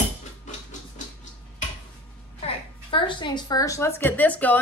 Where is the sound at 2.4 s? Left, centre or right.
Centre.